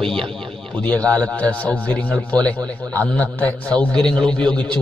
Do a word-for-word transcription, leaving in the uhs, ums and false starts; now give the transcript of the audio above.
വയ്യ. പുതിയ കാലത്തെ സൗകര്യങ്ങൾ പോലെ അന്നത്തെ സൗകര്യങ്ങൾ ഉപയോഗിച്ചു.